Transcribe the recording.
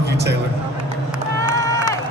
You, Taylor.